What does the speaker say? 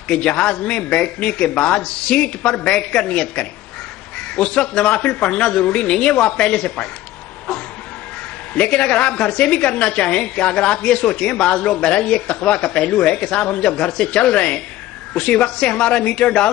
कि जहाज में बैठने के बाद सीट पर बैठकर नियत करें। उस वक्त नवाफिल पढ़ना जरूरी नहीं है, वो आप पहले से पढ़ लें। लेकिन अगर आप घर से भी करना चाहें, कि अगर आप ये सोचें, बाज़ लोग बहरहाल ये एक तकवा का पहलू है कि साहब हम जब घर से चल रहे हैं उसी वक्त से हमारा मीटर डाउन।